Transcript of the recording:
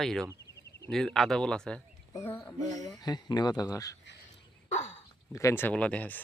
কিরম আধা বল আছে। হ্যাঁ, নে কথা কর, ক্যান্সার বলা দেখাচ্ছে।